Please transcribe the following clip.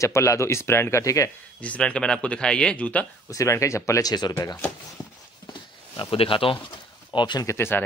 चप्पल ला दो इस ब्रांड का, ठीक है। जिस ब्रांड का मैंने आपको दिखाया ये जूता, उसी ब्रांड का ये चप्पल है 600 रुपये का। आपको दिखाता हूँ ऑप्शन कितने सारे।